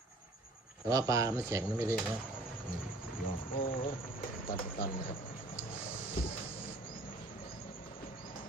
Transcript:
แต่ว่าปลามันแข็งมันไม่เละนะ ลอง โอ้ ตอนนะครับ